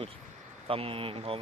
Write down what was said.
Там.